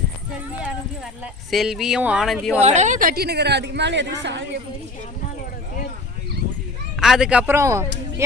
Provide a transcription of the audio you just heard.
செல்வியும் ஆனந்தியும் வரல. கட்டினுக்கிற அதுக்கு மேல எதுக்கு சாமி? அதுக்கப்புறம்.